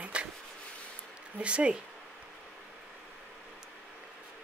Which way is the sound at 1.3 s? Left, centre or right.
Centre.